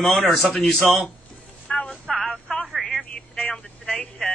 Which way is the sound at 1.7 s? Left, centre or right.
Centre.